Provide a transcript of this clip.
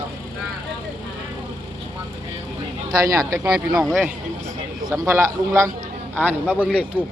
ถ่ายยากจักหน่อยพี่น้องเอ้ย สัมภาระลุงลัง นี่มาเบิ่งเลขธูป